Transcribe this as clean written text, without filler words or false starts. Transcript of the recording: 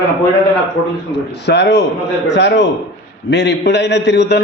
పోయినంటే నాకు ఫోటోలు తీసుకుని పెట్టు. సారు, మీరు ఎప్పుడైనా తిరుగుతాను.